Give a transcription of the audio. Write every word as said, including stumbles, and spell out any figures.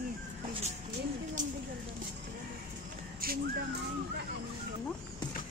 కింద.